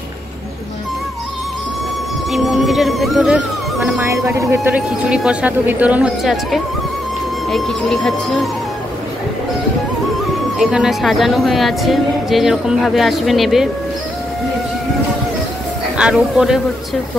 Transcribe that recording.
এই মন্দিরের ভেতরে মানে মায়ের বাড়ির ভেতরে খিচুড়ি প্রসাদও বিতরণ হচ্ছে আজকে। এই খিচুড়ি খাচ্ছে, এখানে সাজানো হয়ে আছে, যে যেরকম ভাবে আসবে নেবে। আর ওপরে হচ্ছে।